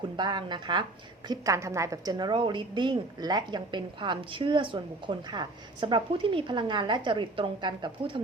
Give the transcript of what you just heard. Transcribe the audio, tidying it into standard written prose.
คุณบ้างนะคะ คลิปการทำนายแบบ general reading และยังเป็นความเชื่อส่วนบุคคลค่ะสำหรับผู้ที่มีพลังงานและจริตตรงกันกับผู้ทำ